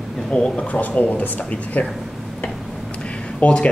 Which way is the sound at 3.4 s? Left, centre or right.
Left.